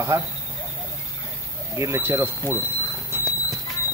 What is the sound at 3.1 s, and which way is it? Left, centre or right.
Horse, right.